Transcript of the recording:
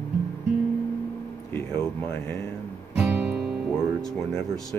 He held my hand, words were never said.